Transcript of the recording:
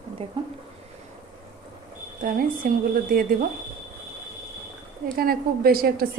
দেখুন, তো আমি সিমগুলো দিয়ে দিব। এখানে খুব বেশি একটা।